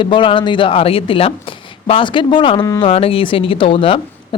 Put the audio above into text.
Ball ആണെന്ന് ഇത് അറിയത്തില്ല, ബാസ്ക്കറ്റ് ബോൾ ആണെന്നാണ് ഗീസ് എനിക്ക് തോന്നുന്നത്.